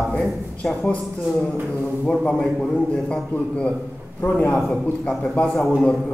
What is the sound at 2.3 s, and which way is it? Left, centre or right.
Mantra, centre.